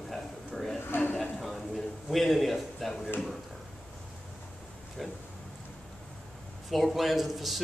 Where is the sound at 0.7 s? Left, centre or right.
Left.